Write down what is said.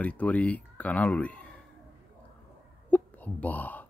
Urmăritorii canalului. Ba.